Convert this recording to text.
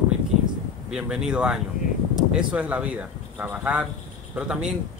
2015. Bienvenido año. Eso es la vida, trabajar, pero también.